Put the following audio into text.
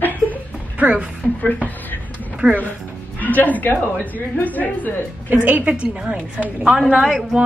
Proof. Proof. Just go. It's your, whose turn is it? It's 8:59. It's not even On night one.